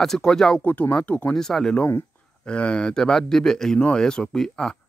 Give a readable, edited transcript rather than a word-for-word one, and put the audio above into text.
A ti kọjá oko tòmátò kan nísàlẹ̀ lọ́hùn. Tẹ́ bá débẹ̀, ẹ̀yin náà ẹ sọ pé ah.